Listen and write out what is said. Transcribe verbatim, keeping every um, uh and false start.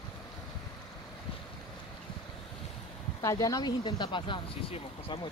Para allá no habéis intentado pasar, ¿no? Sí, sí, hemos pasado.